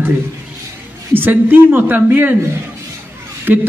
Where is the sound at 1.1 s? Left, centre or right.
Right.